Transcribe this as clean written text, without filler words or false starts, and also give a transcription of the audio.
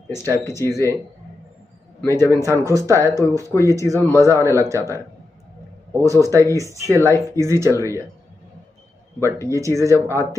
इस टाइप की चीज़ें में जब इंसान घुसता है तो उसको ये चीज़ों में मज़ा आने लग जाता है और वो सोचता है कि इससे लाइफ इजी चल रही है। बट ये चीज़ें जब आती